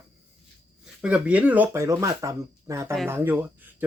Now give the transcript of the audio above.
มันก็บินลบไปลบมาตามหน้าตามหลังอยู่